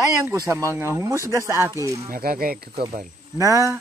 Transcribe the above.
Ayan ko sa mga humusga sa akin Nakakaya kukabal. Na.